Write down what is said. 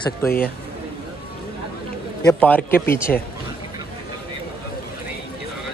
सकते हो ये पार्क के पीछे।